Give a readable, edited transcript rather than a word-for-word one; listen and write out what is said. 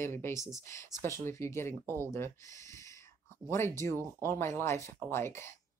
Daily basis, especially if you're getting older. What I do all my life, like.